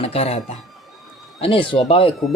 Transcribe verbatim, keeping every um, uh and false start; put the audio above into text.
જાણકાર હતા અને સ્વભાવે ખૂબ.